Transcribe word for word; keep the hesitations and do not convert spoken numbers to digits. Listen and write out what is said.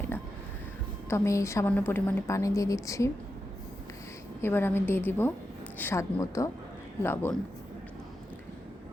না। তো আমি সামান্য পরিমাণে পানি দিয়ে দিচ্ছি। এবার আমি দিয়ে দিব স্বাদ মতো লবণ।